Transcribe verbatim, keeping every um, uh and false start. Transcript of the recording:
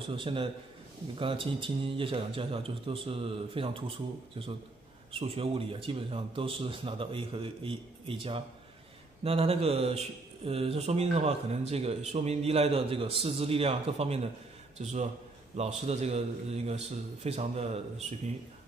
是现在，你刚才听听叶校长介绍，就是都是非常突出，就是说数学、物理啊，基本上都是拿到 A 和 A A 加。那他那个呃，这说明的话，可能这个说明历来的这个师资力量各方面的，就是说老师的这个应该是非常的水平。